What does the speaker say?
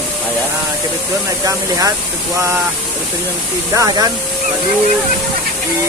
Ya. Nah, kebetulan mereka melihat sebuah air terjun yang indah kan, lalu di